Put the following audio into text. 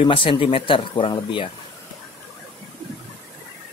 cm kurang lebih ya.